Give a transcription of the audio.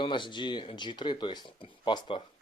У нас G3, то есть паста.